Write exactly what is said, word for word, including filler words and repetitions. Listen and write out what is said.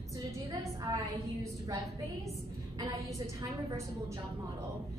So to do this, I used RevBayes, and I used a time reversible jump model.